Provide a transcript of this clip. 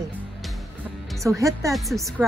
So hit that subscribe.